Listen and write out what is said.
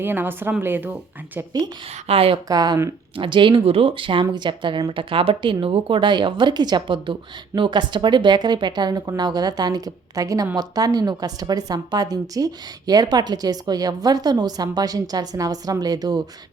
అవసరం లేదు అని చెప్పి ఆ యొక్క జైన్ గురు శ్యామ్కి చెప్తాడనమాట. కాబట్టి నువ్వు కూడా ఎవ్వరికీ చెప్పొద్దు. నువ్వు కష్టపడి బేకరీ పెట్టాలనుకున్నావు కదా, దానికి తగిన మొత్తాన్ని నువ్వు కష్టపడి సంపాదించి ఏర్పాట్లు చేసుకో. ఎవరితో నువ్వు సంభాషించాల్సిన అవసరం లేదు.